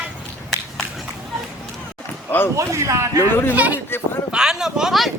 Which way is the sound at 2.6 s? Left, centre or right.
Right.